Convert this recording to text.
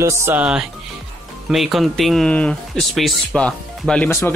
May konting space pa. Bali, mas